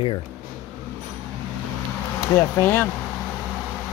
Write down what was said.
Here. See that fan?